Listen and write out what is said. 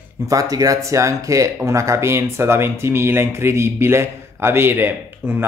Infatti, grazie anche a una capienza da 20.000, incredibile avere un